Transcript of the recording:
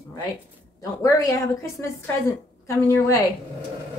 All right. Don't worry, I have a Christmas present coming your way.